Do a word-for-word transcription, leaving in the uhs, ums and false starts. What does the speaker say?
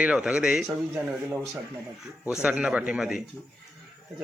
होता का ते? सव्वीस जानेवारीला उसाटणा पाटी. उसाटणा पाटीमध्ये.